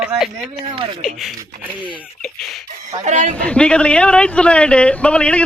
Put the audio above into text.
మీకు అసలు ఏం రైట్స్ ఉన్నాయండి మమ్మల్ని?